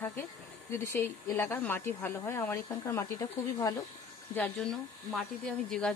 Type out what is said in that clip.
থাকে যদি সেই এলাকার মাটি ভালো হয়। আমার এখানকার মাটিটা খুবই ভালো, যার জন্য মাটিতে আমি যে গাছ।